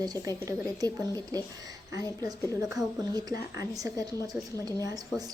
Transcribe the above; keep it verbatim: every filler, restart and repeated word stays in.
Packet वगैरे ते पण घेतले आणि प्लस पिलूला खाऊ पण घेतला. आणि सगळ्यात महत्त्वाचं म्हणजे मी आज फर्स्ट.